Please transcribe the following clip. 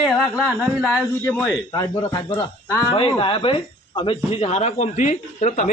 વાઘલા નવી લાવ્યો છું તે મોય. સાહેબ બરો, સાહેબ બરો. ભાઈ ડાયા ભાઈ, અમે જે હારા કોમથી એટલે તમે.